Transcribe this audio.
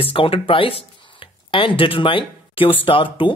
Discounted price and determine Q star 2.